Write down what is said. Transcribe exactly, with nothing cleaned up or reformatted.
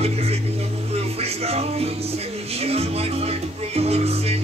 Take another real freestyle. Yes, life really.